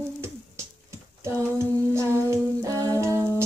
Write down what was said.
Down, down, down.